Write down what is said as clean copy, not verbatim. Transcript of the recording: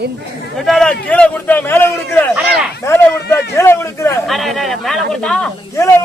என்னடா கீழே கொடுத்தா மேல கொடுக்கிற, மேல கொடுத்தா கீழே கொடுக்கிற. மேல கொடுத்தா கீழே.